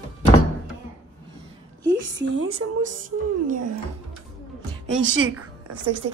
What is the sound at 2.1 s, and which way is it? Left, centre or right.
Speech, right.